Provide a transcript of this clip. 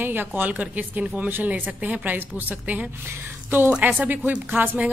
या कॉल करके इसकी इन्फॉर्मेशन ले सकते हैं, प्राइस पूछ सकते हैं। तो ऐसा भी कोई खास महंगा।